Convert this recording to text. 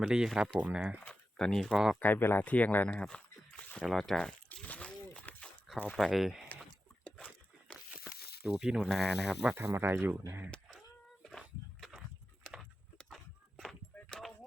มิลี่ครับผมนะ ตอนนี้ก็ใกล้เวลาเที่ยงแล้วนะครับ เดี๋ยวเราจะ เข้าไป ดูพี่หนูนานะครับ ว่าทำอะไรอยู่นะฮะ